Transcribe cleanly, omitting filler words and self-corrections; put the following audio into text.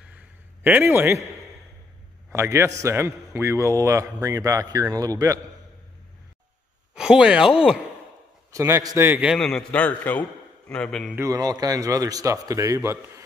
Anyway, I guess then we will bring you back here in a little bit. Well, it's the next day again and it's dark out. And I've been doing all kinds of other stuff today, but